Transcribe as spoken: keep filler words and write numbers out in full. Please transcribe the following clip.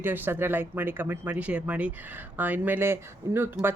Video ಇಷ್ಟ ಆದರೆ like ಮಾಡಿ, ಕಮೆಂಟ್ ಮಾಡಿ, ಶೇರ್ ಮಾಡಿ. ಇನ್ಮೇಲೆ ಇನ್ನೂ ತುಂಬ.